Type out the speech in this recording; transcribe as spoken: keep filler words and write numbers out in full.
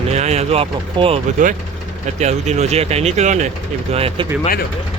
ને અહીંયા જો આપણો ખોળ બધો અત્યાર સુધીનો જે કાંઈ નીકળ્યો ને એ બધું અહીંયા થપી માર્યો છે.